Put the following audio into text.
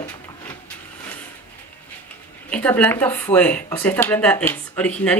Esta planta fue, o sea, esta planta es originaria.